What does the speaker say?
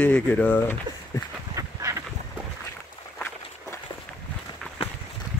Negra.